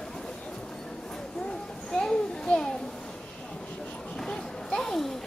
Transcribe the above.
Thinking. Just think.